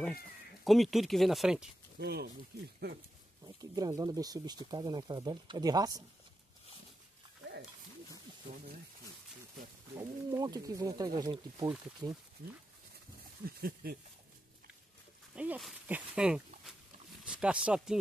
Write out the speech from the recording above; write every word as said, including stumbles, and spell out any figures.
Come tudo que vem na frente. Olha que grandona, bem subesticada naquela dela. É de raça? É, né? Um monte que vem atrás da gente de porco aqui, hein? Hum? Aí, os caçotinhos.